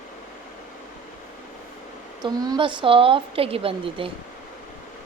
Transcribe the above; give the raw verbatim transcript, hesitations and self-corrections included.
ತುಂಬ ಸಾಫ್ಟಾಗಿ ಬಂದಿದೆ.